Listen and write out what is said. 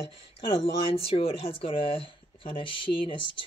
Kind of lines through it, has got a kind of sheerness